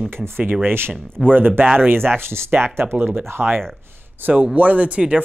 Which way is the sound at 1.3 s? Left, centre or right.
Right.